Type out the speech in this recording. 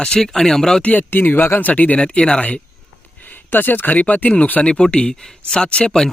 नाशिक आणि अमरावती या तीन विभागांसाठी देण्यात येणार आहे. तसेच खरीपातील नुकसानीपोटी 700.